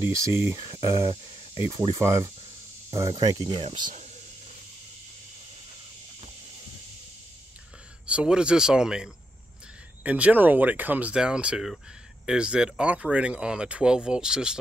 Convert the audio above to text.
DC 845 cranking amps. So what does this all mean? In general, what it comes down to is that operating on a 12-volt system